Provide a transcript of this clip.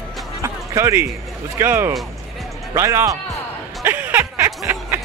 Cody, let's go. Right off.